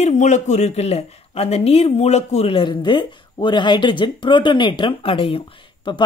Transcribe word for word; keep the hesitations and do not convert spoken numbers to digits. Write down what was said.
நீர் மூலக்கூறு இருக்குல்ல, அந்த நீர் மூலக்கூறுல இருந்து ஒரு ஹைட்ரஜன் புரோட்டோனேற்றம் அடையும். இப்போ.